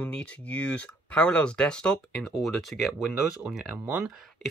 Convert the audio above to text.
You'll need to use Parallels Desktop in order to get Windows on your M1. If